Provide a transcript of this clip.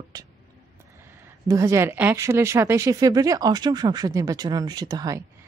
2001 সালের 27শে ফেব্রুয়ারি অষ্টম সংসদ নির্বাচন অনুষ্ঠিত হয়।